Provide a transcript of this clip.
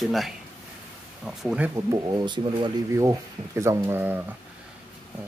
Trên này họ phun hết một bộ Shimano Alivio, một cái dòng.